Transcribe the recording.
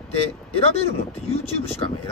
で、選べるもんって YouTube しか選